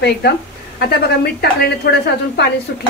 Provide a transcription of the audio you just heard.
एकदम. आता बघा, मीठ टाकल्याने थोडंसं अजून पाणी सुटलं.